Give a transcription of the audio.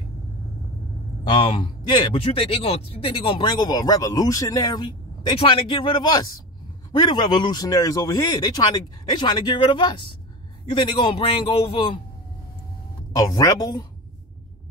Yeah, but you think they gonna bring over a revolutionary? They trying to get rid of us. We the revolutionaries over here. They trying to get rid of us. You think they gonna bring over a rebel?